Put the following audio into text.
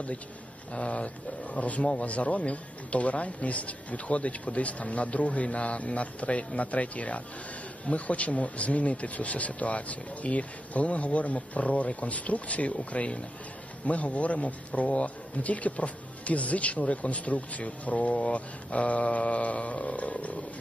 Розмова за ромів, толерантність відходить кудись там на другий, на третій ряд. Ми хочемо змінити цю всю ситуацію. І коли ми говоримо про реконструкцію України, ми говоримо не тільки про фізичну реконструкцію, про